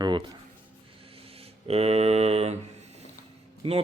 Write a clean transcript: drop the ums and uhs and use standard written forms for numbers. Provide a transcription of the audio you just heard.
Вот. Ну,